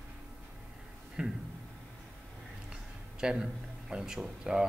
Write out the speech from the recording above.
Чарн гоё юм шүү. За.